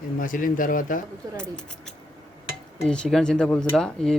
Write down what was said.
ఇది మసిలిన తర్వాత పులుసు రెడీ. ఈ చికెన్ చింతపులుసులో ఈ.